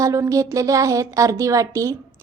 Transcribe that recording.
घालून घेतलेले आहेत अर्धी वाटी.